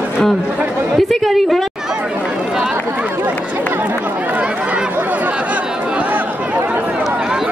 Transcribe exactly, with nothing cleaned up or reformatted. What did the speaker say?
त्यसै गरी।